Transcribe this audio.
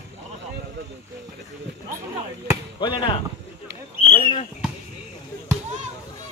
போலண்ணா.